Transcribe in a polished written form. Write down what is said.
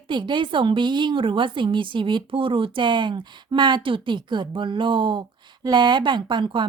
ติกได้ส่ง being หรือว่าสิ่งมีชีวิตผู้รู้แจ้ง มาจุติเกิดบนโลก และแบ่งปันความ